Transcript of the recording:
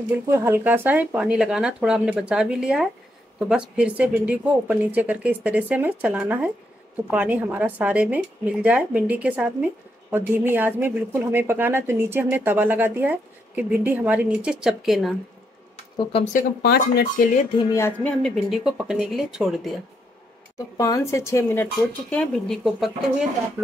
बिल्कुल हल्का सा है पानी लगाना, थोड़ा हमने बचा भी लिया है। तो बस फिर से भिंडी को ऊपर नीचे करके इस तरह से हमें चलाना है, तो पानी हमारा सारे में मिल जाए भिंडी के साथ में। और धीमी आंच में बिल्कुल हमें पकाना है। तो नीचे हमने तवा लगा दिया है कि भिंडी हमारी नीचे चपके ना। तो कम से कम 5 मिनट के लिए धीमी आंच में हमने भिंडी को पकने के लिए छोड़ दिया। तो 5 से 6 मिनट हो चुके हैं भिंडी को पकते हुए। तो आप